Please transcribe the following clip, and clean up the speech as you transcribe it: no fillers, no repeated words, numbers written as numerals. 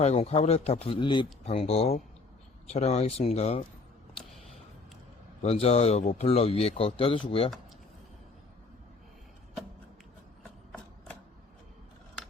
80 카브레타 분리 방법 촬영하겠습니다. 먼저 요 머플러 위에 거 떼어주시고요.